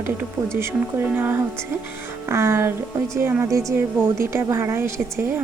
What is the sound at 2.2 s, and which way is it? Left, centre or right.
A woman's voice, right.